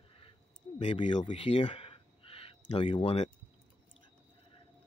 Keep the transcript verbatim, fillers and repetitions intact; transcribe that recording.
Maybe over here. No, you want it.